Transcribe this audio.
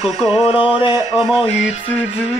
心で思い続。